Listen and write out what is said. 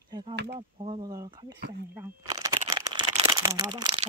제가 한번 먹어보도록 하겠습니다. 먹어봐.